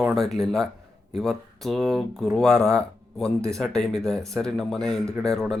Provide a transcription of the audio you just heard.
ತೊಗೊಂಡಿರಲಿಲ್ಲ. ಇವತ್ತು ಗುರುವಾರ, ಒಂದು ದಿವಸ ಟೈಮ್ ಇದೆ. ಸರಿ, ನಮ್ಮ ಮನೆ ಹಿಂದ್ಗಡೆ ರೋಡಲ್ಲಿ.